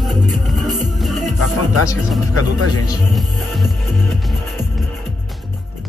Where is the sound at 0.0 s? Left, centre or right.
Centre.